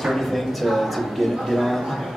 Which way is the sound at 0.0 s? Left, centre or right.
Centre.